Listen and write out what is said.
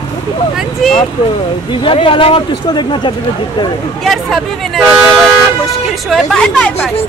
हाँ जी। आप दिव्या के अलावा किसको देखना चाहते थे जीतते हुए? यार सभी विनर होते हैं, वो इतना मुश्किल शो है। Bye bye bye.